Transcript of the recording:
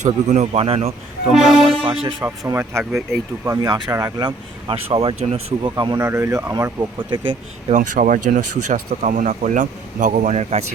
ছবিগুলো বানানো। তোমরা আমার পাশে সব সময় থাকবে, এইটুকু আমি আশা রাখলাম। আর সবার জন্য শুভ কামনা রইল আমার পক্ষ থেকে এবং সবার জন্য সুস্বাস্থ্য কামনা করলাম ভগবানের কাছে।